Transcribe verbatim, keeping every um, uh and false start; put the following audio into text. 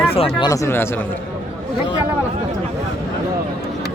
ভালো আছেন ভাই? আছেন।